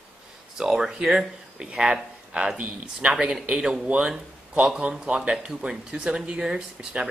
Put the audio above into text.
So over here we have the Snapdragon 801 Qualcomm clocked at 2.27 GHz. It's Snapdragon